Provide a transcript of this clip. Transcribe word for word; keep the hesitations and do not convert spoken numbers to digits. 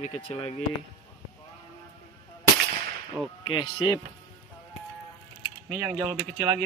Lebih kecil lagi. Oke, sip. Ini yang jauh lebih kecil lagi.